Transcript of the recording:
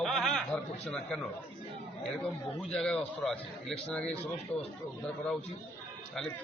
উদ্ধার করছে না কেন? এরকম বহু জায়গায় অস্ত্র আছে। ইলেকশন আগে এই সমস্ত অস্ত্র উদ্ধার করা উচিত, তাহলে।